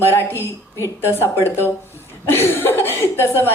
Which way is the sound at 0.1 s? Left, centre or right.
Left.